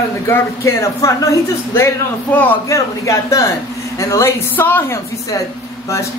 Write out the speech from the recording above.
In the garbage can up front. No, he just laid it on the floor all ghetto when he got done. And the lady saw him. She said, Hush.